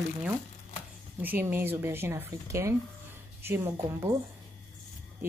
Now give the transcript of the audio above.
L'oignon, j'ai mes aubergines africaines, j'ai mon gombo.